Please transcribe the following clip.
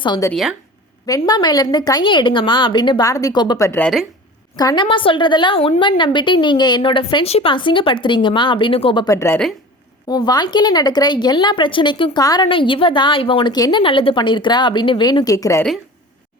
சௌந்தர்யா. வெண்பா மேலேருந்து கையை எடுங்கம்மா அப்படின்னு பாரதி கோபப்படுறாரு. கண்ணம்மா சொல்றதெல்லாம் உண்மைன்னு நம்பிட்டு நீங்க என்னோட ஃப்ரெண்ட்ஷிப் அசிங்கப்படுத்துறீங்கம்மா அப்படின்னு கோபப்படுறாரு. உன் வாழ்க்கையில நடக்கிற எல்லா பிரச்சனைக்கும் காரணம் இவ தான், இவ உனக்கு என்ன நல்லது பண்ணியிருக்கிறா அப்படின்னு வேணு கேட்குறாரு.